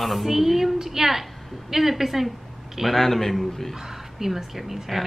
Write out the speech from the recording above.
Seemed, yeah. Is it based on game? An anime movie. You must get me sorry.